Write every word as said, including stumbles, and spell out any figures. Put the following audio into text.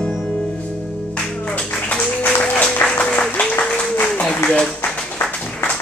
Thank you guys.